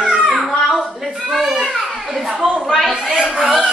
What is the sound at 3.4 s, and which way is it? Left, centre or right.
Fowl, centre.